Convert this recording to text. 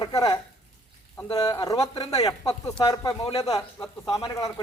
ಪ್ರಕಾರ ಅಂದ್ರೆ 60ರಿಂದ 70 ಸಾವಿರ ರೂಪಾಯಿ ಮೌಲ್ಯದ ಇವತ್ತು ಸಾಮಾನುಗಳನ್ನು.